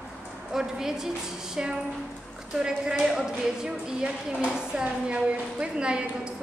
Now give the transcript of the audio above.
Odwiedzić się, które kraje odwiedził i jakie miejsca miały wpływ na jego